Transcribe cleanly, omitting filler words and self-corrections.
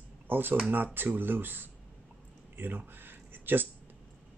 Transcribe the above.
Also not too loose, you know. It just